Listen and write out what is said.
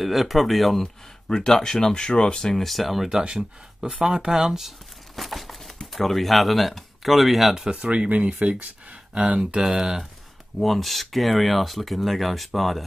They're probably on reduction. I'm sure I've seen this set on reduction. But £5? Got to be had, isn't it? Got to be had for 3 minifigs and one scary ass looking Lego spider.